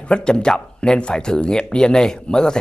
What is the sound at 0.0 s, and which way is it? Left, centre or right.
Speech, left.